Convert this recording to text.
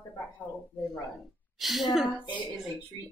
About how they run. Yeah. It is a treat.